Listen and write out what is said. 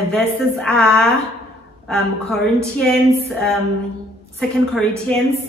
The verses are Corinthians, 2 Corinthians.